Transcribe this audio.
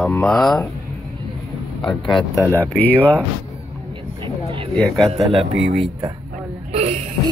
Mamá, acá está la piba y acá está la pibita. Hola.